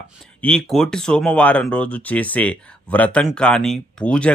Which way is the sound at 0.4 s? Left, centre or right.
Centre.